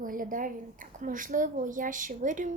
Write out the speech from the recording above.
Виглядає він так. Можливо, я ще вирівнюю.